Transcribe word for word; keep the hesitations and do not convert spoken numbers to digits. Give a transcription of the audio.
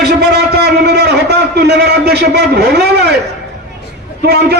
अध्यक्षपदाचा उमेदवार होतास, तू नगराध्यक्षपद भोगलेला आहेस. तू आमच्या.